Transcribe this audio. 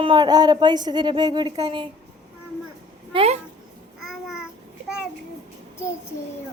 ആരാ പൈസ തരാ ബാഗ് മേടിക്കാനേ? ഏ?